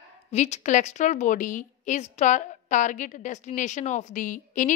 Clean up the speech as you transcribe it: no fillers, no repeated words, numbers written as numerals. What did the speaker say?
Which cholesterol body is target destination of the?